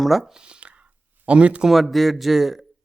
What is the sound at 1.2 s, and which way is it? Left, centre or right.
Speech, right.